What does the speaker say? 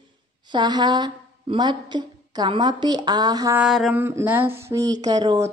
सः मत् कमपि आहारं न स्वीकरोति।